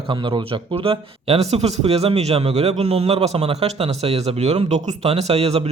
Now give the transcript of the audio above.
Rakamlar olacak burada. Yani 0 0 yazamayacağıma göre bunun onlar basamağına kaç tane sayı yazabiliyorum? 9 tane sayı yazabiliyorum.